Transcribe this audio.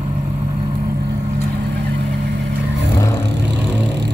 (no speech)